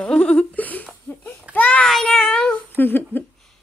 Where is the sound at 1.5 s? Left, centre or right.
Centre.